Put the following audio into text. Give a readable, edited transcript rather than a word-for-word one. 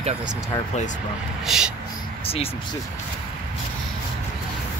Got this entire place, bro. See some.